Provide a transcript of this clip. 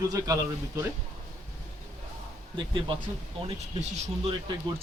কালারের ভিতরে দেখতে পাচ্ছেন অনেক বেশি সুন্দর একটা।